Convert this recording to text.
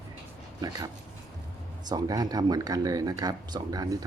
นะครับ สองด้านทำเหมือนกันเลยนะครับสองด้านนี้